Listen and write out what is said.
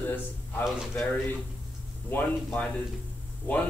This, I was very one-minded. One.